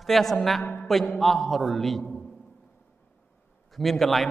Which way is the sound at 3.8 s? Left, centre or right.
Centre.